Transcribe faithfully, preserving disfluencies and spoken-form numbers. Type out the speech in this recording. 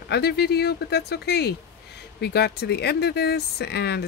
other video, but that's okay. We got to the end of this and